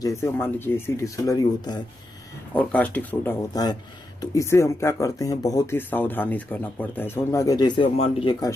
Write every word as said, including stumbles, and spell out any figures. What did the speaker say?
जैसे मान लीजिए एसिड स्लरी होता है और कास्टिक सोडा होता है, तो इसे हम क्या करते हैं, बहुत ही सावधानी से करना पड़ता है। समझ में आ गया। जैसे अब मान लीजिए।